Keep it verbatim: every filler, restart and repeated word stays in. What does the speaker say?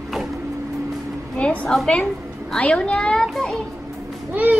Yes, open. Ayaw niya yata eh.